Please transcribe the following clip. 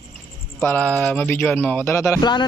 Para mabidyohan mo ako. Tara, tara. Plano.